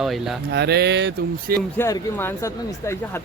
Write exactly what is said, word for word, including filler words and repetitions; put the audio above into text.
व्हायला. अरे, तुमची तुमच्यासारखी माणसात ना नुसता हिच्या हात.